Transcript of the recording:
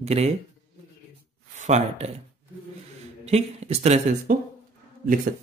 Graphite है, ठीक, इस तरह से इसको लिख सकते।